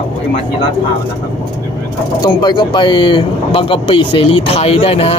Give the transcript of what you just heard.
MRT ลาดพร้าวนะครับ ตรงไปก็ไป บางกะปิเสรีไทยได้นะฮะ